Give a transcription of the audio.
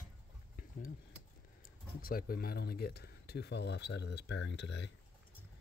Well, looks like we might only get two fall-offs out of this bearing today.